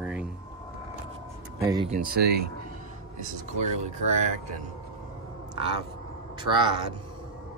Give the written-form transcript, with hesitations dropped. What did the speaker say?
As you can see, this is clearly cracked, and I've tried.